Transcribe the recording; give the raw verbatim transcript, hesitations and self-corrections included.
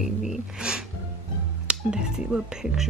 Let's see what picture.